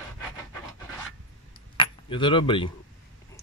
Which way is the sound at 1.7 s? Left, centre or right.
Centre.